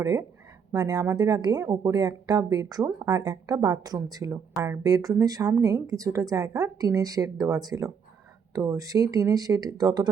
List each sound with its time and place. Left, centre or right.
0.0 s speech: centre